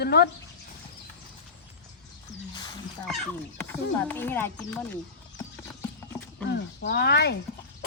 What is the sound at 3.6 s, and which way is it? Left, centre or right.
Speech, centre.